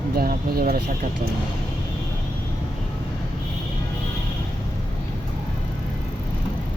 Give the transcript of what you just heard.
যান, আপনি এবারে সাক্ষাৎকার নেন।